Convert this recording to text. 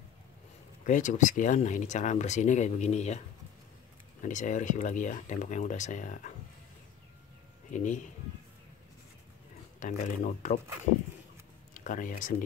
Oke, cukup sekian. Nah, ini cara bersihnya kayak begini ya. Nanti saya review lagi ya tembok yang udah saya ini tempelin no drop karya sendiri.